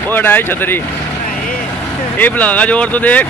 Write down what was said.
वो हटाई छतरी, ये लगा जोर तो देख।